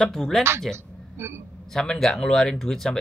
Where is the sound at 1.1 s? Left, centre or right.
Right.